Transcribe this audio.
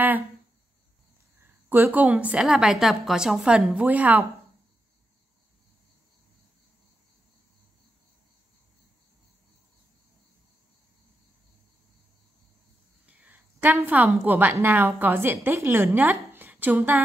Cuối cùng sẽ là bài tập có trong phần vui học. Căn phòng của bạn nào có diện tích lớn nhất? Chúng ta